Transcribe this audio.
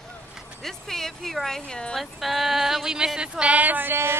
This PNP right here. What's up? We Mrs. Fast.